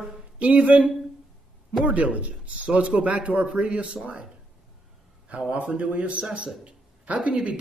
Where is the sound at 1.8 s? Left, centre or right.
Right.